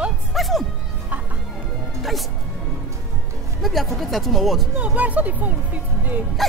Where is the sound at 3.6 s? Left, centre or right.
Centre.